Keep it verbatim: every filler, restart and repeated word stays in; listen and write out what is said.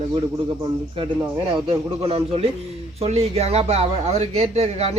வீடு கொடுக்க கேட்டிருந்தாங்க. நான் ஒருத்தன் கொடுக்கணும்னு சொல்லி சொல்லியிருக்காங்க. அப்போ அவ அவருக்கு கேட்டதுக்காண்டி.